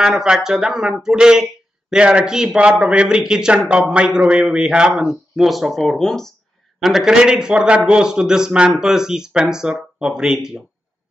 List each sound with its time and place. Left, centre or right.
0.0 s a man's voice: centre
4.9 s speech: centre
6.8 s a man's voice: centre